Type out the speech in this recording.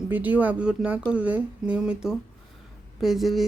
Video upload না করলে নিয়মিত পেজের।